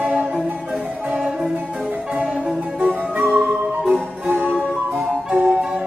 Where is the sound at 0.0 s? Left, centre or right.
Right.